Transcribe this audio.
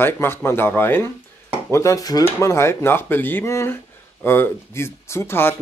Teig macht man da rein und dann füllt man halt nach Belieben die Zutaten.